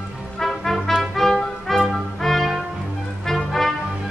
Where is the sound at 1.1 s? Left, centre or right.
Centre.